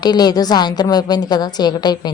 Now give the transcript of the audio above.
లేదు, సాయంత్రం అయిపోయింది కదా, చీకటి అయిపోయింది.